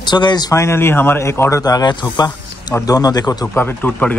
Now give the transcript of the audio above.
So guys finally हमारा एक order तो आ गया थुक्पा, और दोनों देखो थुक्पा पे टूट पड़ गए।